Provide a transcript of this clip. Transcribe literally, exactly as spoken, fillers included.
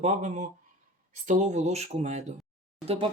Добавимо столову ложку меду. Добавляємо.